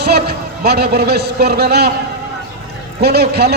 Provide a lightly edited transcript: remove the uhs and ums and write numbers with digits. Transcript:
দর্শক মাঠে প্রবেশ করবে না কোনো খেলা।